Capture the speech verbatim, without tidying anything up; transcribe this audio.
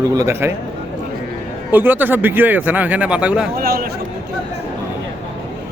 গরুগুলো দেখায়। ওইগুলো তো সব বিক্রি হয়ে গেছে না ওখানে পাতাগুলো?